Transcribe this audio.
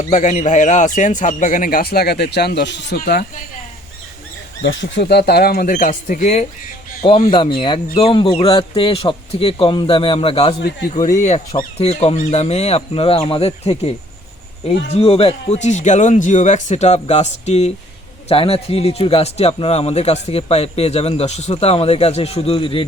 বাগানি ভাইয়েরা আছেন, ছাদ বাগানে গাছ লাগাতে চান, দর্শক শ্রোতা, তারা আমাদের কাছ থেকে কম দামে, একদম বগুড়াতে সব থেকে কম দামে আমরা গাছ বিক্রি করি। সব থেকে কম দামে আপনারা আমাদের থেকে এই geo bag 25 gallon geo bag set up গাছটি, চায়না 3 লিচুর গাছটি আপনারা আমাদের কাছ থেকে পেয়ে যাবেন। দর্শক শ্রোতা, আমাদের কাছে শুধু।